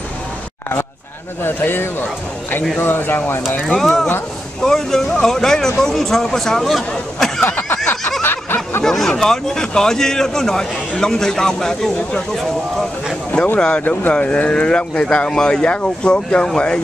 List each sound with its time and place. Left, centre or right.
1.4 s speech: left
3.6 s speech: centre
6.9 s chatter: centre
7.4 s a sound: left
8.2 s snicker: left
8.8 s speech: centre
13.7 s speech: left
14.1 s speech: left